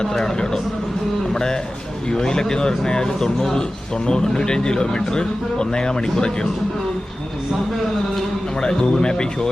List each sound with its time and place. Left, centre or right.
0.0 s speech: centre
1.3 s a sound: centre
2.0 s speech: centre
8.6 s speech: left